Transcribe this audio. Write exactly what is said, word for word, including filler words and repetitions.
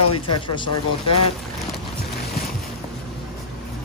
Tetra, sorry about that.